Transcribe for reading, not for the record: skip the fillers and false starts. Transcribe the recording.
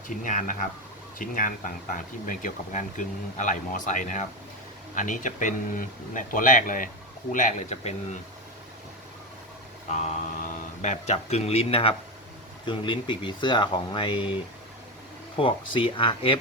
ชิ้นงานนะครับ ชิ้นงานต่างๆ ที่เป็นเกี่ยวกับงานกลึงอะไหล่มอไซค์นะครับ อันนี้จะเป็นตัวแรกเลย คู่แรกเลยจะเป็น แบบจับกึ่งลิ้นนะครับ กึ่งลิ้นปีกผีเสื้อของไอ พวก CRF